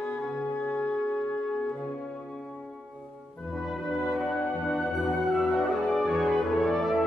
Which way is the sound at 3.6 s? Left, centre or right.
Centre.